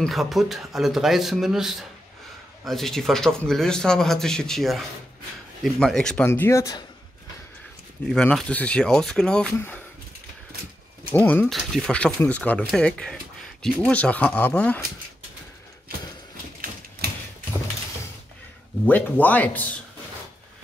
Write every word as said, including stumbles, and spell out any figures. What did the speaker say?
Kaputt, alle drei zumindest. Als ich die Verstopfung gelöst habe, hat sich jetzt hier eben mal expandiert. Über Nacht ist es hier ausgelaufen. Und die Verstopfung ist gerade weg. Die Ursache aber Wet Wipes.